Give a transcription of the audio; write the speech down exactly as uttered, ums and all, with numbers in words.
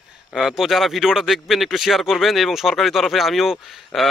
তো যারা ভিডিওটা দেখবেন একটু শেয়ার করবেন, এবং সরকারি তরফে আমিও।